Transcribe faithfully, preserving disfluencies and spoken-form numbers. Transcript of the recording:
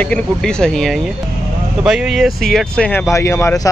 लेकिन गुड्डी सही है ये। तो भाई ये सी एट से हैं भाई हमारे साथ।